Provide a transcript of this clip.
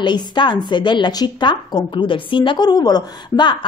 Le istanze della città, conclude il sindaco Ruvolo, va